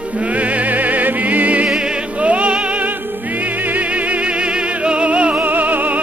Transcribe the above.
Che mi sospiro.